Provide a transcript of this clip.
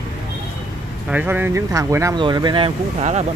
Đấy, cho nên những tháng cuối năm rồi là bên em cũng khá là bận.